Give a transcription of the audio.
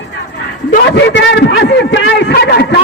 দোষীদের ফাঁসি চাই, সাজা।